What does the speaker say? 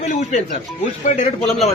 ఊసిపోయింది sir. ఊసిపోయి direct పొలంలో.